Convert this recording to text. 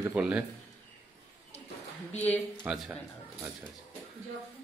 ପଢ଼ଲେ? BA. ଆଚ୍ଛା, ଆଚ୍ଛା, ଆଚ୍ଛା।